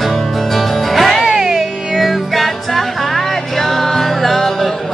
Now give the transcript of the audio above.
Hey, you've got to hide your love.